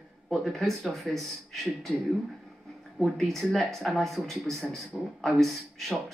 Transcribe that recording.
What the post office should do would be to let, and I thought it was sensible, I was shocked.